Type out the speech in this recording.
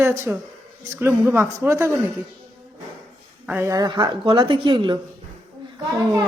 আছো স্কুলে মুখে মাস্ক পরে থাকো নাকি? আর আর গলাতে কি এগুলো? ও।